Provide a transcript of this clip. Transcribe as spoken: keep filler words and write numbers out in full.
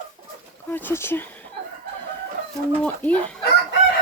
Качаче. Воно і.